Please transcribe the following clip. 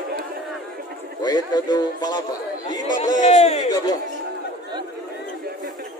Poin untuk Palapa 15-13.